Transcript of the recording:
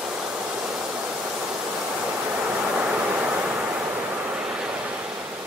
(no speech)